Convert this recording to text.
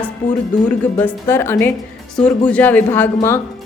બિલાસપુર, દુર્ગ, બસ્તર અને સુરગુજા વિભાગમાં.